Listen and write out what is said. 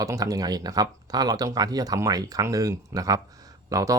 เราต้องทำยังไงนะครับ ถ้าเราต้องการที่จะทำใหม่อีกครั้งหนึ่งนะครับ เราต้อง